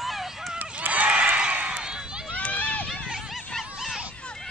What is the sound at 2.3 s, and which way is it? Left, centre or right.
Run, left.